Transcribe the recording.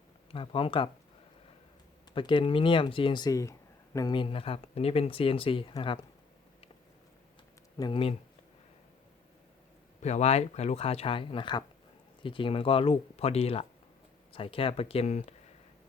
มาพร้อมกับ ประเก็นมิเนียม CNC 1 มิลนะครับอันนี้เป็น CNC นะครับ 1 มิล เผื่อไว้เผื่อลูกค้าใช้นะครับ ที่จริงมันก็ลูกพอดีละ ใส่แค่ประเก็น